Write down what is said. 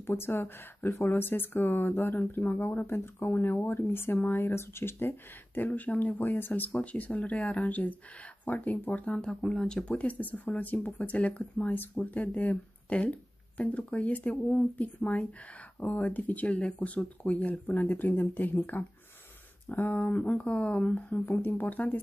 Să îl folosesc doar în prima gaură pentru că uneori mi se mai răsucește telul și am nevoie să-l scot și să-l rearanjez. Foarte important acum la început este să folosim bucățele cât mai scurte de tel, pentru că este un pic mai dificil de cusut cu el până deprindem tehnica. Încă un punct important este